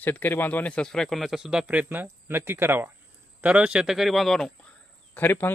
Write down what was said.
शेतकरी बांधवांनी सबस्क्राईब करण्याचा सुद्धा प्रयत्न नक्की करावा. तर शेतकरी बांधवांनो, खरीप.